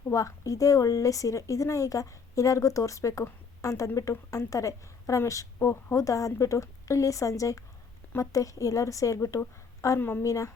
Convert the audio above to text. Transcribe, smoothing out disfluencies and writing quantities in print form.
ವಾಹ್, ಇದೇ ಒಳ್ಳೆ ಸೀನು, ಇದನ್ನು ಈಗ ಎಲ್ಲರಿಗೂ ತೋರಿಸ್ಬೇಕು ಅಂತಂದ್ಬಿಟ್ಟು ಅಂತಾರೆ ರಮೇಶ್. ಓ ಹೌದಾ ಅಂದ್ಬಿಟ್ಟು ಇಲ್ಲಿ ಸಂಜಯ್ ಮತ್ತು ಎಲ್ಲರೂ ಸೇರಿಬಿಟ್ಟು ಅವ್ರ ಮಮ್ಮಿನ.